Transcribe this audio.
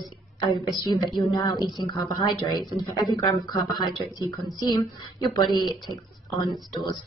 I assume that you're now eating carbohydrates, and for every gram of carbohydrates you consume, your body takes on stores